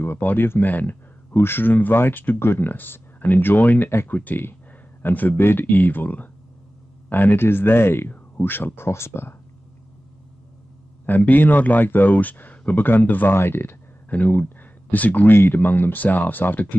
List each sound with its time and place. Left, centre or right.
0.2 s speech: left
11.1 s speech: left
14.1 s speech: left